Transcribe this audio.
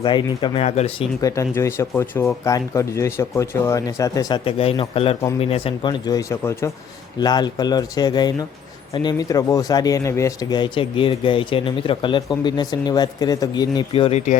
ગાયની તમે આગળ સિંગ પેટર્ન જોઈ શકો છો, કાનકટ જોઈ શકો છો અને સાથે સાથે ગાયનો કલર કોમ્બિનેશન પણ જોઈ શકો છો. લાલ કલર છે ગાયનો અને મિત્રો, બહુ સારી અને બેસ્ટ ગાય છે, ગીર ગાય છે. અને મિત્રો, કલર કોમ્બિનેશનની વાત કરીએ તો ગીરની પ્યોરિટી.